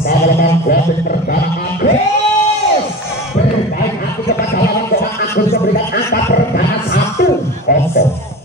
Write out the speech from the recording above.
Melakukan floating perdana Agus berbaik hati kepada lawan seorang Agus memberikan angka perdana 1-0.